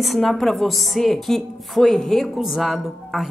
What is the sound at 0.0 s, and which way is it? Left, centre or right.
A woman's voice, centre.